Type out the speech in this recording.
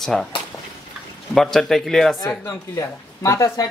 আচ্ছা, বাচ্চাটা ক্লিয়ার আছে? একদম ক্লিয়ার। মাথার সাইড।